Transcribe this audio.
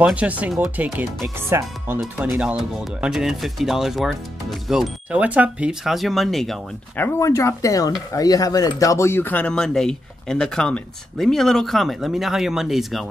Bunch of single ticket except on the $20 gold. $150 worth. Let's go. So what's up, peeps? How's your Monday going? Everyone drop down. Are you having a W kind of Monday in the comments? Leave me a little comment. Let me know how your Monday's going.